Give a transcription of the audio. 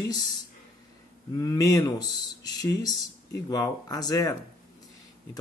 Menos x igual a zero. Então,